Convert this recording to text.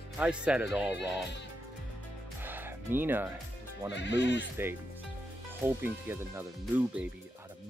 I said it all wrong. Mina is one of Moo's babies, hoping to get another Moo baby out of